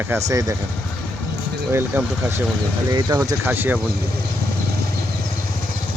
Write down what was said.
লেখা আছে, এই দেখেন, welcome to Khasiapunji. তাহলে এটা হচ্ছে খাসিয়াপুঞ্জি।